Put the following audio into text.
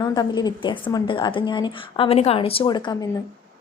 തമ്മിൽ വ്യത്യാസമുണ്ട്, അത് ഞാൻ അവന് കാണിച്ചു കൊടുക്കാമെന്ന്.